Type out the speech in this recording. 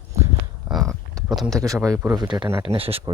প্রথম থেকে সবাই পুরো ভিডিওটা না টেনে শেষ।